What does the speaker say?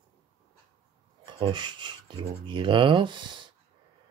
Kość drugi raz.